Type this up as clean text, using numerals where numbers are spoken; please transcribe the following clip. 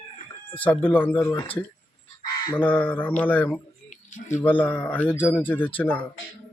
సభ్యులు అందరూ వచ్చి మన రామాలయం ఇవాళ అయోధ్య నుంచి తెచ్చిన.